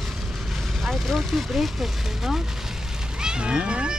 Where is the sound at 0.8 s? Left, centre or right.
Centre.